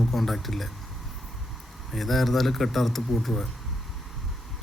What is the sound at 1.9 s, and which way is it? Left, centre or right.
A man's voice, centre.